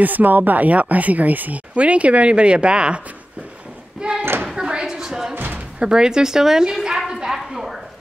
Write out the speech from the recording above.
A small bath. Yep, I see Gracie. We didn't give anybody a bath. Yeah, her braids are still in. Her braids are still in? She was at the back door.